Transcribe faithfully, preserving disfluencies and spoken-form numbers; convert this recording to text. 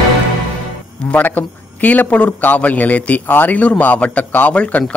வணக்கம். கீழப்பழூர் காவல் நிலையத்தை அரியலூர் மாவட்ட காவல் கண்காணிப்பாளர்.